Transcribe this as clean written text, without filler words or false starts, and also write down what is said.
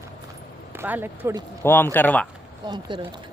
પાલક થોડી કોમ કરવા. કોમ કરવા.